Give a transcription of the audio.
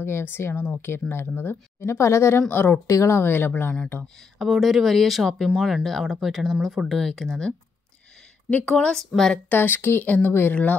KFC ആണ് നോക്കിയിട്ടുണ്ടായിരുന്നത്. പിന്നെ പലതരം റൊട്ടികൾ അവൈലബിൾ ആണ് കേട്ടോ. അപ്പോൾ ഇവിടെ ഒരു വലിയ ഷോപ്പിംഗ് മാളുണ്ട്. അവിടെ പോയിട്ടാണ് നമ്മൾ ഫുഡ് കഴിക്കുന്നത്. നിക്കോളാസ് ബരക്താഷ്കി എന്നു പേരുള്ള